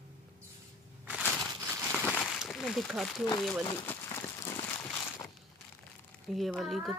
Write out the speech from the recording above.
मैं दिखाती हूँ ये वाली।